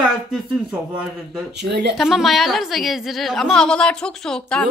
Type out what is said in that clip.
Gezdirsin sofrada. Şöyle. Tamam, ayarlarız da gezdirir. Ama havalar çok soğuk. Daha.